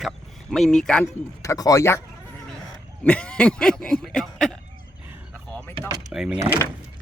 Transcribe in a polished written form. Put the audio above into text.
ครับ ไม่มีการทะคอยักษ์ ไม่มี ไม่ต้อง ขอไม่ต้อง ไม่ไง